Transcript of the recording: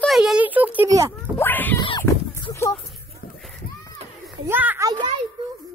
Стой, я лечу к тебе. А я иду.